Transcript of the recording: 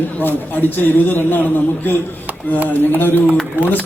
അടിച്ച 20 റണ്ണാണ് നമുക്ക് ഞങ്ങളുടെ ഒരു ബോണസ്.